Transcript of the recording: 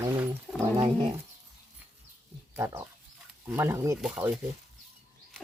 ໜ້ອຍໜຶ່ງ ໜ້ອຍໃນแห้ง ตัดออก มันหักมีดบ่เขาซื่อ